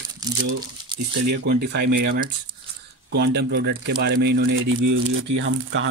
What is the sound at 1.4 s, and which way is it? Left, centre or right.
Speech, right.